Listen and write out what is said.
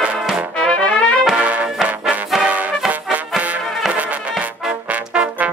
(no speech)